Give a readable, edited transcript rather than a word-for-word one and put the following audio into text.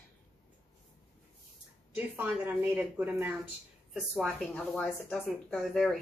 Do find that I need a good amount for swiping, otherwise it doesn't go very